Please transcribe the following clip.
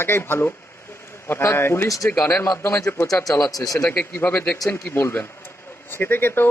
থাকাই ভালো। অর্থাৎ পুলিশ যে গানের মাধ্যমে যে প্রচার চালাচ্ছে সেটাকে কিভাবে দেখছেন, কি বলবেন? সেটাকে তো।